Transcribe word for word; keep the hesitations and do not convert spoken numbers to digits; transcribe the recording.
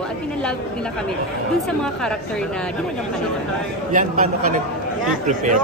At pinalove nila kami dun sa mga character na ginagampanan namin. Yan, paano ka nag-prepare?